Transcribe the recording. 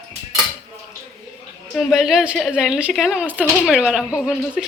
Mobile जायला शिकायला मस्त होममेड वडापाव बनवते.